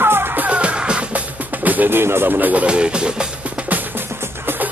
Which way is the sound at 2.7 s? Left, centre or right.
Centre.